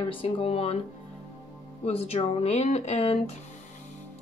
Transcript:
Every single one was drawn in, and